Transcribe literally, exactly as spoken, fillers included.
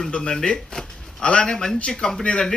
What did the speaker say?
ఉంటుందండి. అలానే మంచి కంపెనీదండి.